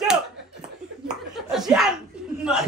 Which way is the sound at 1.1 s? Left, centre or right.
Centre.